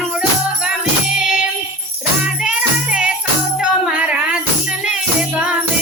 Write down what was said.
કાનુડો ગમે. રાધે રાધે કહું તો મારા દિલને ગમે.